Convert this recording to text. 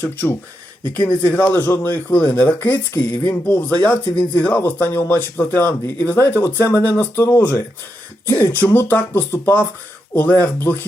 Шевчук, які не зіграли жодної хвилини. Ракицький, він був в заявці, він зіграв в останньому матчі проти Англії. І ви знаєте, оце мене насторожує. Чому так поступав Олег Блохін?